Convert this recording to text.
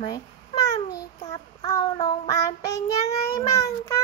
ไหมมามีกับเอาโรงพยาบาลเป็นยังไงมั่งคะ